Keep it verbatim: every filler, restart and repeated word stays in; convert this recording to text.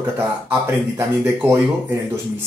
Porque acá aprendí también de código en el dos mil.